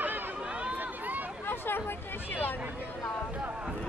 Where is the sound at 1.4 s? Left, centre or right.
Left.